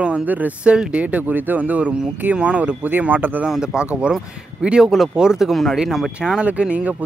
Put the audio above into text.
வந்து ரிசல்ட் டேட்டை குறித்து வந்து ஒரு முக்கியமான ஒரு புதிய மாற்றத்தை தான் வந்து பார்க்க போகிறோம். வீடியோக்குள்ளே போகிறதுக்கு முன்னாடி நம்ம சேனலுக்கு நீங்கள்